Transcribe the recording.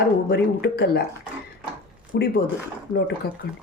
ಬರೀ ಊಟಕ್ಕಲ್ಲ, ಕುಡಿಬೋದು ಲೋಟಕ್ಕೆ ಹಾಕ್ಕೊಂಡು.